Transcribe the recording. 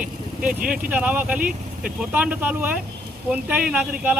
हे जीएसटीच्या नावाखाली हे थोतांड चालू आहे. कोणत्याही नागरिकाला.